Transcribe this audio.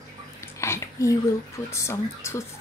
And we will put some tooth.